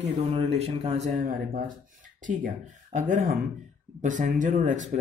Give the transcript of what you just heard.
ये दोनों रिलेशन कहाँ से आए हमारे पास, ठीक है। अगर हम पैसेंजर और एक्सप्रेस।